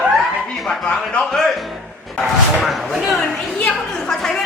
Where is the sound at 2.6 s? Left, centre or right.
Centre.